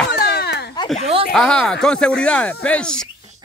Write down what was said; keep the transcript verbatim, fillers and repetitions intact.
Ajá, con seguridad. Pech.